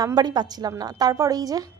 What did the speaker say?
নাম্বারই পাচ্ছিলাম না। তারপর এই যে।